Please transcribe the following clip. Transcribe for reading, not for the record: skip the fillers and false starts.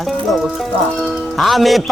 কি অবস্থা? আমি।